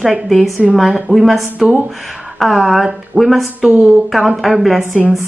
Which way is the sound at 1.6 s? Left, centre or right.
Centre.